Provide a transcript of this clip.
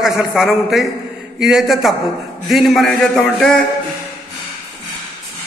అవకాశాలు చాలా ఉంటాయి. ఇదైతే తప్పు. దీన్ని మనం ఏం చేస్తామంటే.